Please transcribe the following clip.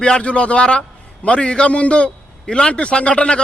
బీఆర్జీల ద్వారా. మరి ఇక ముందు ఇలాంటి సంఘటన.